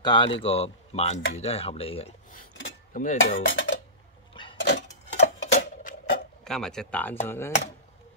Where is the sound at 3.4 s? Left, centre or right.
Left.